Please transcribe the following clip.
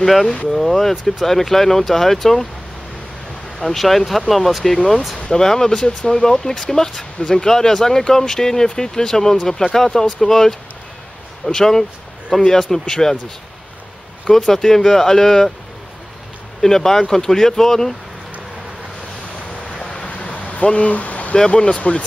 Werden. So, jetzt gibt es eine kleine Unterhaltung. Anscheinend hat man was gegen uns. Dabei haben wir bis jetzt noch überhaupt nichts gemacht. Wir sind gerade erst angekommen, stehen hier friedlich, haben unsere Plakate ausgerollt und schon kommen die Ersten und beschweren sich. Kurz nachdem wir alle in der Bahn kontrolliert wurden von der Bundespolizei.